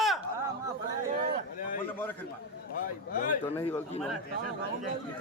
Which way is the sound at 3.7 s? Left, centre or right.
Centre.